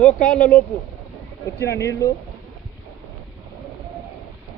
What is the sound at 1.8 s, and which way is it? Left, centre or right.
Speech, centre.